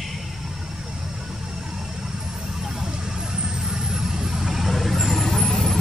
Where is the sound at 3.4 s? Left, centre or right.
Centre.